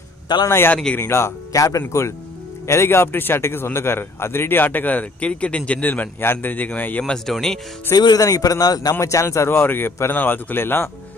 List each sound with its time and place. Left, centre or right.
0.5 s a man's voice: left
7.1 s speech: centre
7.9 s a man's voice: left
9.0 s a man's voice: left